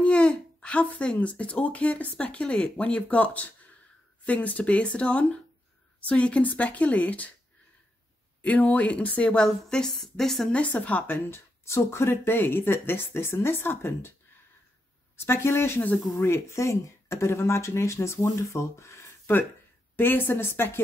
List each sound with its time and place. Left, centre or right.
0.0 s speech: centre
8.4 s a woman's voice: left; by 10.5 s centre
10.5 s speech: centre
11.2 s speech: left
15.1 s speech: left
20.0 s speech: left